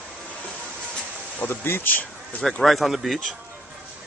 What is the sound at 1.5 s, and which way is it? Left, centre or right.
Speech, left.